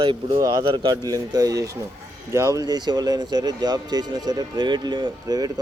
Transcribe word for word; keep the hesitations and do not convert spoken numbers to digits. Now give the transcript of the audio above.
ఇప్పుడు Aadhaar card link చేసినాం. జాబులు చేసే వాళ్ళైనా సరే, జాబ్ చేసినా సరే, ప్రైవేట్ ప్రైవేట్.